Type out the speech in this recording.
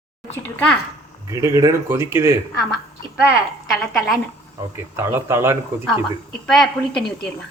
வச்சுட்டு இருக்கா? கிடுகிடுன்னு கொதிக்குது. ஆமாம், இப்போ தலை தலைன்னு. ஓகே, தள தளன்னு கொதிக்குது. இப்போ புளி தண்ணி ஊற்றிடலாம்.